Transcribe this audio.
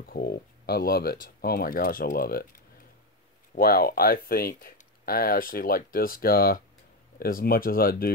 Cool. I love it. Oh my gosh, I love it. Wow, I think I actually like this guy as much as I do.